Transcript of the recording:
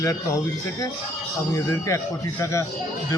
তহবিল থেকে আমি এদেরকে 1 কোটি টাকা দেব।